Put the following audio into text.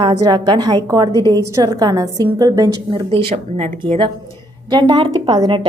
ഹാജരാക്കാൻ ഹൈക്കോടതി രജിസ്ട്രാർക്കാണ് single bench നിർദ്ദേശം നൽകിയത്. 2018.